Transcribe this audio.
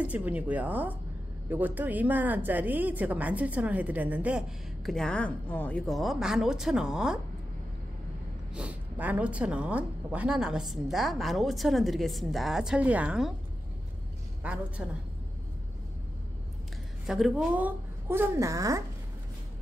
10cm분이고요. 요것도 2만원짜리 제가 17,000원 해드렸는데 그냥 이거 15,000원, 15,000원. 요거 하나 남았습니다. 15,000원 드리겠습니다. 천리향 15,000원. 자, 그리고 호접란.